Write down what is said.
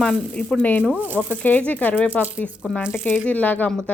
ఇప్పుడు నేను 1 కేజీ కరివేపాకు తీసుకున్నా, అంటే కేజీలాగా అమ్ముతారు.